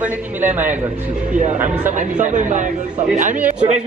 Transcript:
पनि तिमीलाई माया गर्छु। हामी सबै माया गर्छौँ। हामी। So guys,